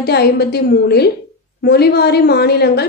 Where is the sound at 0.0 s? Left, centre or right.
Left.